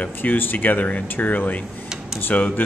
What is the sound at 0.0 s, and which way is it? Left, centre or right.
Speech, left.